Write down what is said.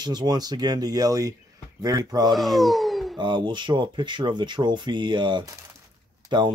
Once again to Yelli. Very proud of you. We'll show a picture of the trophy down